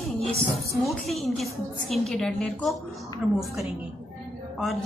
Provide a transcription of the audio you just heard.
ये स्मूथली इनकी स्किन के डेड लेयर को रिमूव करेंगे। और।